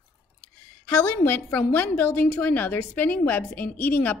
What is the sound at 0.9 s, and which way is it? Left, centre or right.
A woman's voice, left.